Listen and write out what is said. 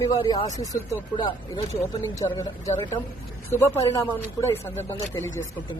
వారి ఆశీస్సులతో కూడా ఈరోజు ఓపెనింగ్ జరగటం శుభ పరిణామాన్ని కూడా ఈ సందర్భంగా తెలియజేసుకుంటున్నాను.